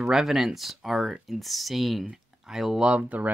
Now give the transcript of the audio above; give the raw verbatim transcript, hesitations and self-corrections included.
The Revenants are insane. I love the